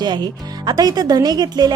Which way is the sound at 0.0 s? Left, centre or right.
Right.